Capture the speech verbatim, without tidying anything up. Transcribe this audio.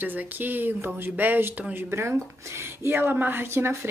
Aqui, um tom de bege, tom de branco. E ela amarra aqui na frente.